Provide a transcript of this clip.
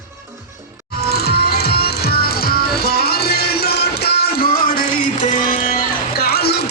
ನೋಡೈತೆ ಕಾಲು.